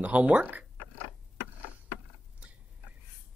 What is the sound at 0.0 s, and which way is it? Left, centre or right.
Speech, right.